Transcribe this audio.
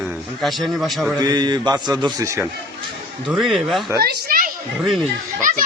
আমি কাশিয়ানি বাসা বাড়ি। তুই বাচ্চা ধরছিস কেন? ধরি নেই বা, ধরি নেই। বাচ্চা।